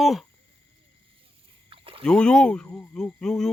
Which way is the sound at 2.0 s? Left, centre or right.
Centre.